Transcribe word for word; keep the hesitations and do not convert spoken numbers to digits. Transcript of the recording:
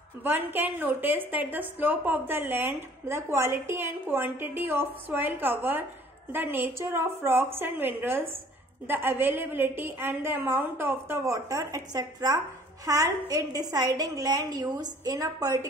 One can notice that the slope of the land, the quality and quantity of soil cover, the nature of rocks and minerals, the availability and the amount of the water, et cetera help in deciding land use in a particular.